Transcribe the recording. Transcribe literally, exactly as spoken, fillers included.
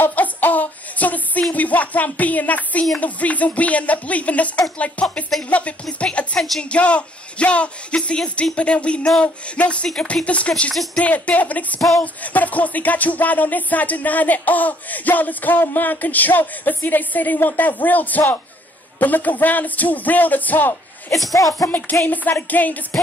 Of us all. So to see we walk around being not seeing the reason we end up leaving this earth like puppets. They love it. Please pay attention, y'all. Y'all, you see it's deeper than we know. No secret, peep the scriptures, just there, there and exposed. But of course they got you right on this side, denying it all. Y'all, it's called mind control. But see, they say they want that real talk. But look around, it's too real to talk. It's far from a game, it's not a game. Just pay.